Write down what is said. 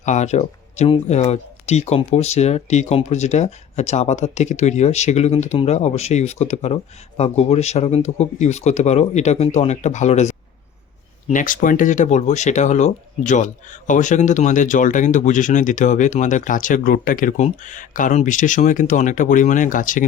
আর যেমন টি কম্পোস্ট যেটা চা পাতার থেকে তৈরি হয়, সেগুলো কিন্তু তোমরা অবশ্যই ইউজ করতে পারো, বা গোবরের সারও কিন্তু খুব ইউজ করতে পারো, এটা কিন্তু অনেকটা ভালো রেজাল্ট। নেক্সট পয়েন্টে যেটা বলবো সেটা হলো জল। অবশ্যই কিন্তু তোমাদের জলটা কিন্তু বুঝে শুনে দিতে হবে তোমাদের গাছের গ্রোথটা কীরকম, কারণ বৃষ্টির সময় কিন্তু অনেকটা পরিমাণে গাছে।